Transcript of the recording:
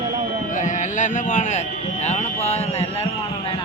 எல்லாருமே போனாங்க, எவனும் போகாத, எல்லாரும் போனாங்க. லைனா.